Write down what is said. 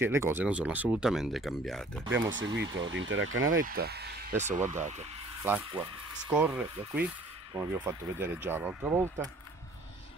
Le cose non sono assolutamente cambiate. Abbiamo seguito l'intera canaletta, adesso guardate, l'acqua scorre da qui, come vi ho fatto vedere già l'altra volta.